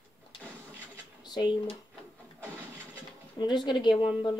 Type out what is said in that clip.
Same. I'm just gonna get one balloon.